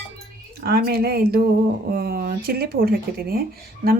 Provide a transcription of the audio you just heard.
ಆಮೇಲೆ ಇದು chilli powder ಹಾಕಿದ್ದೀನಿ. ನಮ್ಮ.